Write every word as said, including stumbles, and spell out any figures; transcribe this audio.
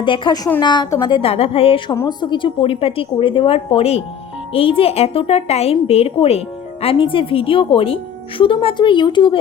দেখাশোনা, তোমাদের দাদা ভাইয়ের সমস্ত কিছু পরিপাটি করে দেওয়ার পরে এই যে এতটা টাইম বের করে আমি যে ভিডিও করি, শুধুমাত্র ইউটিউবে।